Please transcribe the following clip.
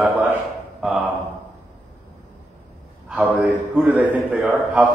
Backlash. Who do they think they are? How